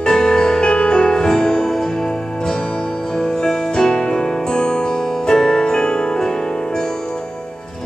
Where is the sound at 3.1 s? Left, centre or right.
Centre.